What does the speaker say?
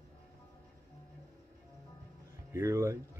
Here lately.